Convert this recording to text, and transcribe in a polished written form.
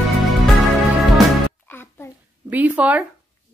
Apple. B for?